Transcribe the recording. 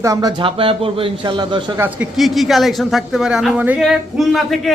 আমরা ঝাঁপায়া পড়বো ইনশাল্লাহ। দর্শক, আজকে কি কি কালেকশন থাকতে পারে আনুমানিক? আজকে খুলনা থেকে।